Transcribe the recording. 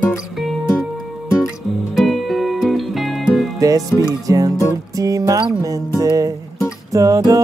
Despidiendo últimamente todo.